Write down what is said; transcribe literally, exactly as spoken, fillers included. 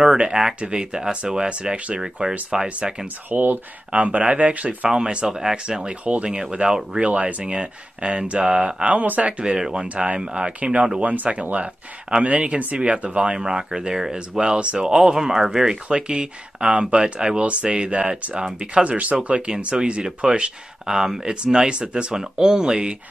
Order to activate the S O S, it actually requires five seconds hold, um, but I've actually found myself accidentally holding it without realizing it, and uh, I almost activated it one time. Uh, came down to one second left. Um, and then you can see we got the volume rocker there as well. So all of them are very clicky, um, but I will say that um, because they're so clicky and so easy to push, um, it's nice that this one only